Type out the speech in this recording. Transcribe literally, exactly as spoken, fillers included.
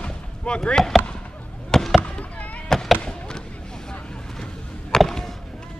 Come on, Grant.